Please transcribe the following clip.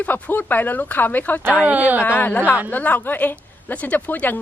พอพูดไปแล้วลูกค้าไม่เข้าใจใช่ไหม ตรงนั้น แล้วเราก็เอ๊ะ แล้วฉันจะพูดยัง